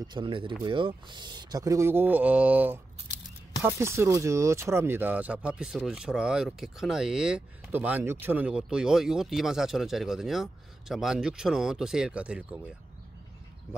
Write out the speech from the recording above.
16,000원에 드리고요. 자, 그리고 이거 파피스로즈 철화입니다. 자, 파피스로즈 철화 이렇게 큰 아이 또 16,000원. 요것도 24,000원짜리거든요. 자, 16,000원 또 세일가 드릴 거고요.